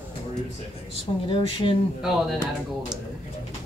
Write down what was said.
Swing at Ocean. Oh, and then add a gold.